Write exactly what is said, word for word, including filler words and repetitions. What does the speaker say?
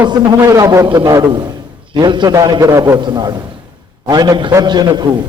సింహమై రాబోతున్నాడు, చీల్చడానికి రాబోతున్నాడు. ఆయన గర్జనకు.